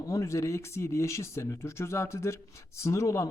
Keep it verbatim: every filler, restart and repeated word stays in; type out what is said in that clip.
on üzeri eksi yedi eşitse nötr çözeltidir. Sınır olan